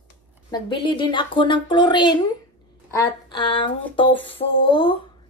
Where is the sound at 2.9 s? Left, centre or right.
Centre.